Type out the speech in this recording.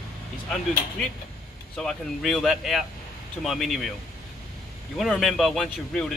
is undo the clip so I can reel that out to my mini reel. You want to remember, once you've reeled it